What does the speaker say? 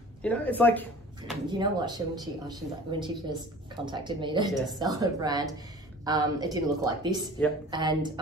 You know, it's like... You know what, when she first contacted me to sell her brand, it didn't look like this. Yep. And